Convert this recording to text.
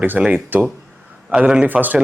ಎಲ್ಲ ಇತ್ತು. ಅದರಲ್ಲಿ ಫಸ್ಟ್.